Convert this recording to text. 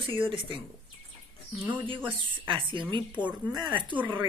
Seguidores tengo. No llego a 100.000 por nada. Estoy.